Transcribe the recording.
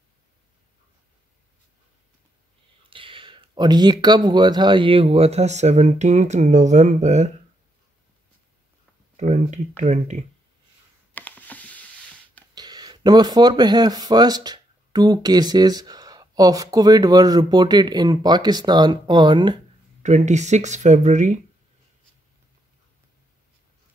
और ये कब हुआ था? ये हुआ था 17 नवंबर 2020। नंबर 4 पे है first 2 cases of Covid were reported in Pakistan on 26 February।